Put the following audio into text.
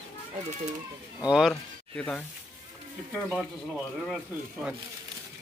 और कितना है? कितने बात तो सुनवा रहे वैसे।